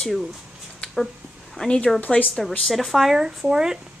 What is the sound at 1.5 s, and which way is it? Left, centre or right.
A woman's voice, centre.